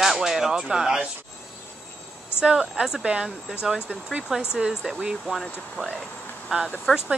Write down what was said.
That way at all times. So, as a band, there's always been three places that we've wanted to play. The first place